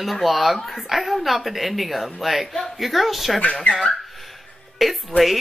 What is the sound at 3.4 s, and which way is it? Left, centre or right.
Speech, left.